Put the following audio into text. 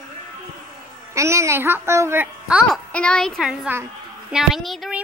And then I hop over. Oh, and it turns on. Now I need the remote.